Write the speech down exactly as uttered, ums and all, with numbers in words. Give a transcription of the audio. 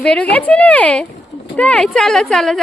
বেরো গেছিলে তাই? চলো চলো।